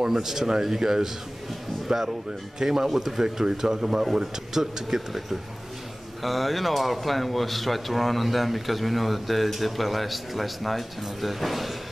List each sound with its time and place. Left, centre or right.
0.0 s speech: centre
3.2 s speech: centre